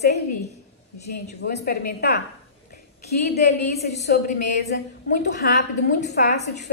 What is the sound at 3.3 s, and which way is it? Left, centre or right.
A woman's voice, left.